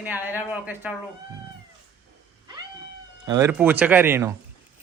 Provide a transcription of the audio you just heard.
ഇഷ്ടമുള്ളൂ. അതൊരു പൂച്ച കരയണോ?